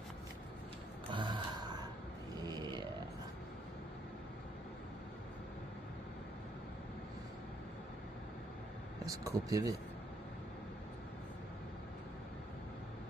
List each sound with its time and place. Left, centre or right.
1.1 s gasp: centre
2.4 s burping: centre
9.0 s speech: centre